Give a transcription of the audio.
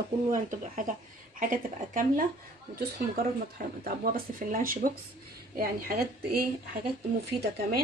كله، يعني تبقى حاجة تبقى كاملة وتصحوا مجرد ما تعبوها بس في ال lunch box، يعني حاجات إيه، حاجات مفيدة كمان.